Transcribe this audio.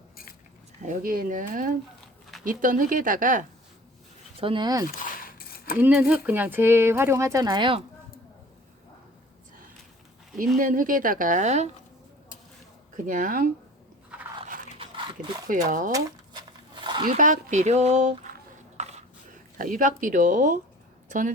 자, 여기에는 있던 흙에다가 저는 있는 흙 그냥 재활용하잖아요. 자, 있는 흙에다가 그냥 이렇게 넣고요. 유박비료. 자, 유박비료. 저는